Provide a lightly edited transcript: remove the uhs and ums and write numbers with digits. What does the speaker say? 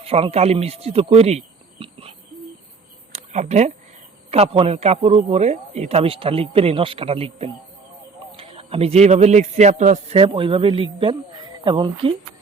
জাফরান কালি মিশ্রিত করি আপনি কাফনের কাপড় উপরে এই তাবিজটা লিখবেন, এই নস্কাটা লিখবেন। আমি যেইভাবে লিখছি আপনারা সেম ওইভাবে লিখবেন এবং কি।